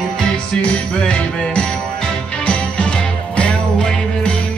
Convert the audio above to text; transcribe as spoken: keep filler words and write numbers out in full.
Your pink suit, baby. And wave it.